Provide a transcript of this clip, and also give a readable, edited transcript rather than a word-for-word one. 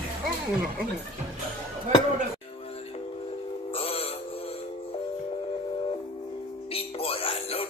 Boy, I know.